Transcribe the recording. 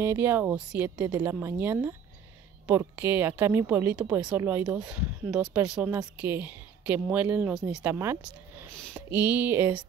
Media o 7 de la mañana, porque acá en mi pueblito pues solo hay dos personas que muelen los nixtamales y.